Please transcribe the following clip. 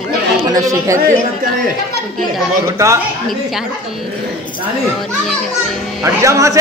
छोटी मेरी चाची और ये कहते हैं। हट जा वहाँ से।